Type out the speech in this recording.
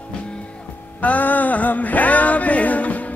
I'm having.